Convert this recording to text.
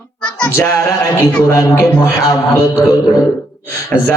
যারা নাকি কোরআনকে মহাব্বত করে।